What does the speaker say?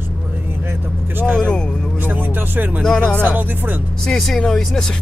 Em reta, porque este carro Não, eu não isto é muito traiçoeiro, mano. Não, não, não. Logo diferente. Sim, não, isso nesse.